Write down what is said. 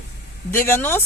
90.